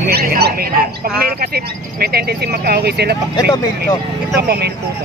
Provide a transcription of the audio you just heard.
Ito male. Pag male kasi, may tendency mag-away sila pag Ito male to. Ito male po to.